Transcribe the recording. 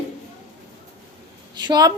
সব।